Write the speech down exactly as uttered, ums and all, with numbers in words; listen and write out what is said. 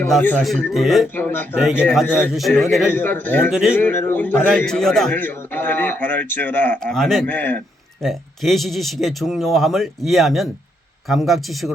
나타나실 때에 너에게 가져다 주실 은혜를 온전히 바랄지어다. 온전히 바랄지어다. 아멘. 아멘. 네, 계시 지식의 중요함을 이해하면 감각 지식으로.